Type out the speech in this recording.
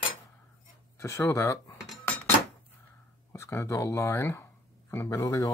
To show that, I'm just going to draw a line from the middle of the